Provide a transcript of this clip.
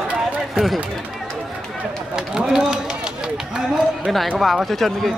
Bên này có bà có chơi chân kìa.